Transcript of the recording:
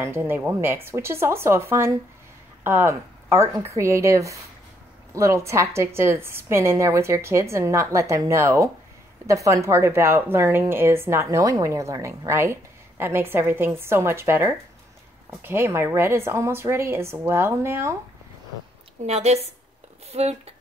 And they will mix, which is also a fun art and creative little tactic to spin in there with your kids and not let them know. The fun part about learning is not knowing when you're learning, right? That makes everything so much better. Okay, my red is almost ready as well now. Now this food